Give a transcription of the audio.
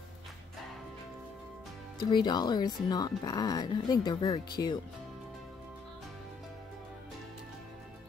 $3, not bad. I think they're very cute.